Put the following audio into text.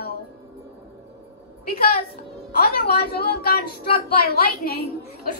Because otherwise I would have gotten struck by lightning, which